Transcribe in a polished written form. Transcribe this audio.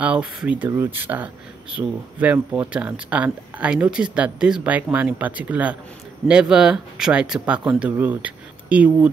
How free the roads are. So very important. And I noticed that this bike man in particular never tried to park on the road. He would